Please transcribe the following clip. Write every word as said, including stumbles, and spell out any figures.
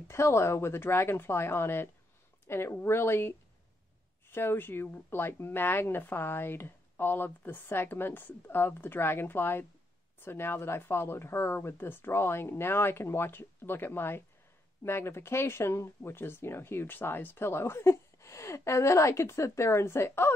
Pillow with a dragonfly on it, and it really shows you, like, magnified all of the segments of the dragonfly. So now that I followed her with this drawing, now I can watch, look at my magnification, which is, you know, huge size pillow. And then I could sit there and say, oh